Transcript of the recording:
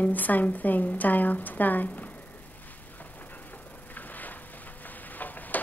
The same thing day after day.